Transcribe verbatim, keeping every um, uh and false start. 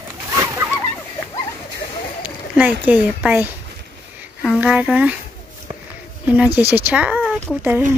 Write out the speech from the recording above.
Này chị bay hàng gai rồi nè thì nó chỉ sẽ chá cụ thể.